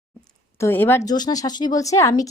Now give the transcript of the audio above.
তো এবার জ্যোৎস্না শাশুড়ি বলছে, আমি কি